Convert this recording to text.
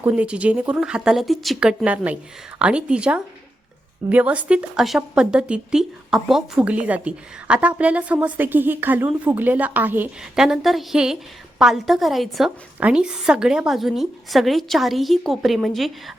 द्यायची, जेणेकरून हाताला ती चिकटणार नाही आणि तिच्या व्यवस्थित अशा पद्धतीत ती आपोआप फुगली जाते. आता आपल्याला समजते की हे खालून फुगलेलं आहे. त्यानंतर हे पालथं करायचं आणि सगळ्या बाजूनी सगळे चारही कोपरे म्हणजे.